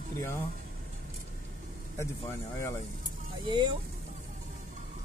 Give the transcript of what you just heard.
Anfitriã Edvânia, olha ela aí. Aí eu.